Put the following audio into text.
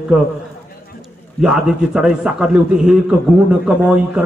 या आधीची चढाई साकारली होती, एक गुण कमाई.